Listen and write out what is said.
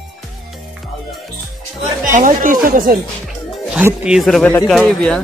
हाँ भाई 30 रुपये सेल। भाई 30 रुपये तक का।